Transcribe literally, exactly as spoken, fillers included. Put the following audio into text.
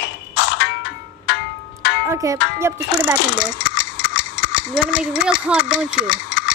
Okay, yep, just put it back in there. You gotta make it real hot, don't you?